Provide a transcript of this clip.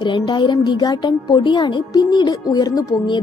2000 ഗിഗാടൺ പൊടിയാണ് പിന്നീട് ഉയർന്നു പൊങ്ങിയത്.